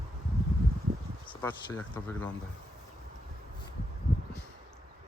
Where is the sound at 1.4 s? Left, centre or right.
Centre.